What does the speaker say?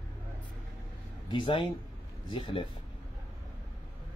Design زي خلاف.